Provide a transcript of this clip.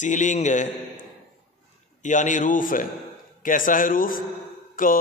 Ceiling है यानी roof है। कैसा है रूफ?